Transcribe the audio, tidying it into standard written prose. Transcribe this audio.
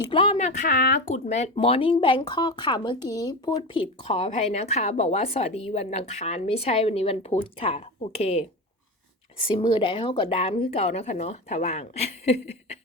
อีกรอบนะคะ Good Morning Bangkok ค่ะ เมื่อกี้พูดผิดขออภัยนะคะ บอกว่าสวัสดีวันอังคารไม่ใช่วันนี้วันพุธค่ะ โอเค สิมือใดเฮาก็ดามคือเก่านะคะเนาะถ้าว่าง